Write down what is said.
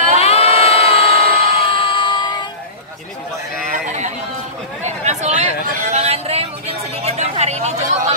Ini Mas Sule, Bang Andre, mungkin sedikit dong hari ini jenguk.